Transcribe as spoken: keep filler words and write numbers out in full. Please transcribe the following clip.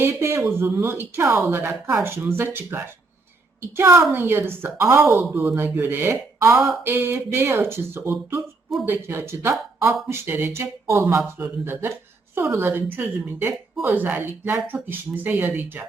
B uzunluğu iki A olarak karşımıza çıkar. iki A'nın yarısı A olduğuna göre A E B açısı otuz, buradaki açı da altmış derece olmak zorundadır. Soruların çözümünde bu özellikler çok işimize yarayacak.